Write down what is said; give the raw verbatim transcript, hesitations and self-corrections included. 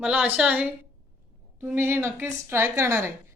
मला आशा आहे तुम्ही हे नक्कीच ट्राय करणार आहे.